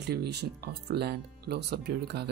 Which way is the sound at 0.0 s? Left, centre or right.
Right.